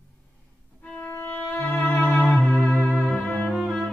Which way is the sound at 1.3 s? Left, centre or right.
Left.